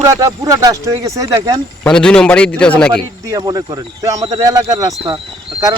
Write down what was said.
পুরা ডাস্ট হয়ে গেছে, এই দেখেন। মানে 2 নম্বরই দিতে আছে নাকি? ইট দিয়ে মনে করেন তো আমাদের এলাকার রাস্তা, কারণ।